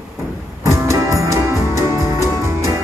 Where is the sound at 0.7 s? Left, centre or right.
Right.